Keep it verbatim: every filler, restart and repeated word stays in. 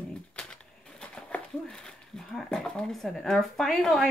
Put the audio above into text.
Ooh, I'm hot all of a sudden. And our final item.